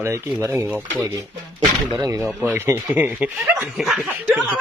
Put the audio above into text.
Lah iki barang nggih ngopo iki? Iki barang nggih ngopo iki?